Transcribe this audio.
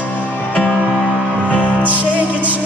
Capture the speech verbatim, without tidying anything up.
Take it to